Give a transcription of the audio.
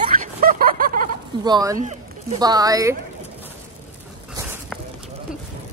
Run. Bye.